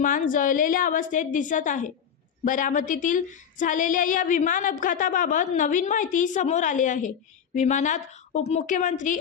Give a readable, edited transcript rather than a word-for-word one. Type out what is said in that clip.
विमान जळलेल्या अवस्थेत दिसत आहे. बारामतीतील झालेल्या या विमान अपघाताबाबत नवीन माहिती समोर आली आहे. विमानात उपमुख्यमंत्री.